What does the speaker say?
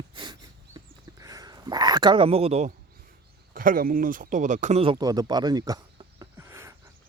막 갉아 먹어도 갉아 먹는 속도보다 크는 속도가 더 빠르니까.